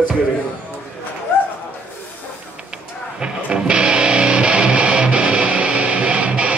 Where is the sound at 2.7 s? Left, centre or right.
Right.